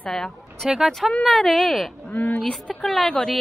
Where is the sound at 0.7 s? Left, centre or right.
Centre.